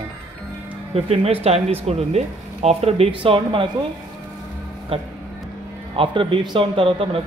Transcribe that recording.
15 minutes time తీసుకుంటుంది. After beep sound మనకు cut. After beep sound తర్వాత మనకు.